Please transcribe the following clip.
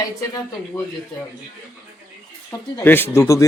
চাইছে না, তবুও যেতে হবে। বেশ দুটো দিন।